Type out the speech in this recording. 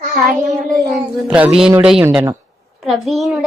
కార్యముల యందును ప్రవీణుడై ఉండెను. ప్రవీణుడై.